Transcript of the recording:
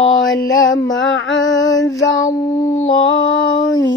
معاذ الله.